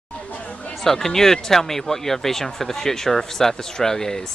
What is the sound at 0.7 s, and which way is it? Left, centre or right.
Speech, centre.